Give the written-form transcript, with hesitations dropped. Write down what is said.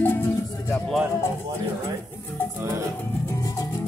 Get that blood, a little blood here, right? Oh, yeah.